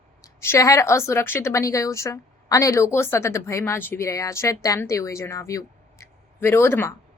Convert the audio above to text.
શહેર અસુરક્ષિત બની ગયું છે અને લોકો સતત ભયમાં જીવી રહ્યા છે તેમ તેઓએ જણાવ્યું. વિરોધમાં.